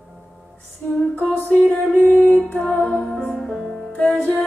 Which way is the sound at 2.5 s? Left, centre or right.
Left.